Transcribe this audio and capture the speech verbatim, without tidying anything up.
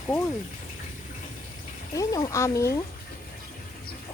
School. Ayan yung aming.